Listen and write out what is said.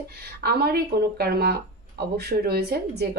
আমারই কোনো কর্মা অবশ্যই রয়েছে যে।